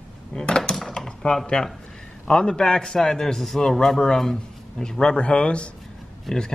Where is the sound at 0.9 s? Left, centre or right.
Centre.